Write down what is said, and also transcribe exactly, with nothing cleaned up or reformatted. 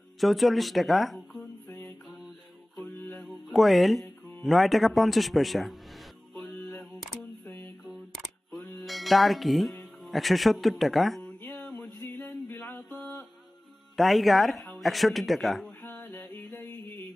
চৌচল্লিশ টাকা, কোয়েল নয় টাকা পঞ্চাশ পয়সা, টার্কি একশো সত্তর টাকা, টাইগার একষট্টি টাকা।